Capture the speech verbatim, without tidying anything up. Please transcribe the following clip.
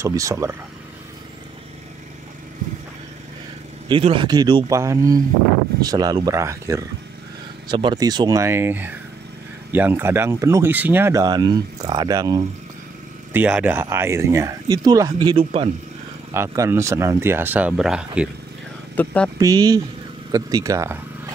Sobi Sober. Itulah kehidupan, selalu berakhir. Seperti sungai yang kadang penuh isinya dan kadang tiada airnya. Itulah kehidupan, akan senantiasa berakhir. Tetapi ketika